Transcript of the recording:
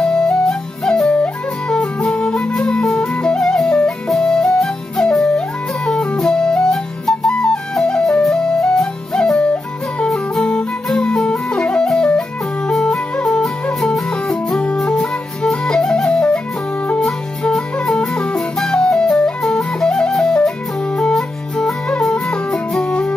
(no speech)